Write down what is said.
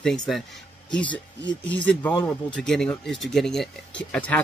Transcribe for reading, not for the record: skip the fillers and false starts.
Thinks that he's invulnerable to getting attacked.